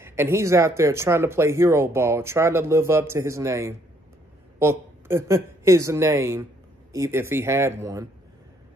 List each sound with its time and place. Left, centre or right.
0.0 s speech: centre